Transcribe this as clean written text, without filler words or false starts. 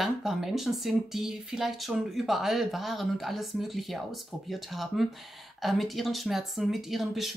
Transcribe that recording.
Dankbar Menschen sind, die vielleicht schon überall waren und alles Mögliche ausprobiert haben, mit ihren Schmerzen, mit ihren Beschwerden.